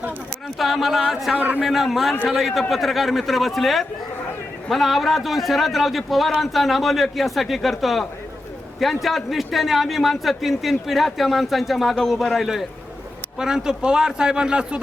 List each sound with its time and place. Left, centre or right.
0.6 s a man's voice: centre
1.4 s a man's voice: right
1.6 s a man's voice: centre